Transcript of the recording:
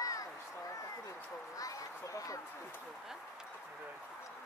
Está poder, só para frente.